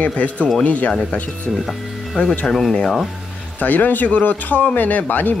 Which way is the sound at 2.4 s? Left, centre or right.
Centre.